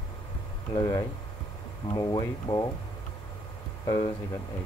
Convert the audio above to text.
លើអី1បូក e ស្វ័យគុណ x។